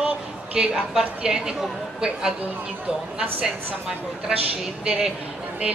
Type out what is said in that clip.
Che appartiene comunque ad ogni donna, senza mai poi trascendere.